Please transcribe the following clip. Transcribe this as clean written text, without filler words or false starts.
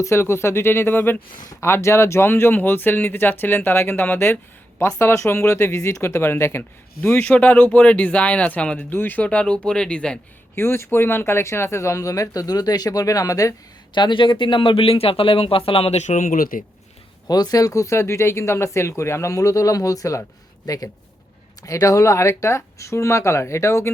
Wholesale খুচরা দুইটাই নিতে পারবেন। আর যারা জমজম হোলসেল নিতে চাচ্ছিলেন তারা কিন্তু আমাদের পাঁচতলা শোরুমগুলোতে ভিজিট করতে পারেন। দেখেন 200টার উপরে ডিজাইন আছে আমাদের, 200টার উপরে ডিজাইন, হিউজ পরিমাণ কালেকশন আছে জমজমের। তো দ্রুত এসে পড়বেন আমাদের চাঁদনি চকের 3 নম্বর বিল্ডিং, চারতলা এবং পাঁচতলা আমাদের শোরুমগুলোতে। হোলসেল খুচরা দুইটাই কিন্তু আমরা সেল করি, আমরা মূলত হলাম হোলসেলার। দেখেন এটা হলো আরেকটা সুরমা কালার, এটাও কিন্তু।